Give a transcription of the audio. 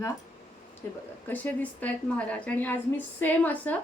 हे बघा कसे दिसत आहेत महाराज. आणि आज मी सेम असं.